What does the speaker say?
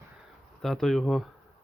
Тато його.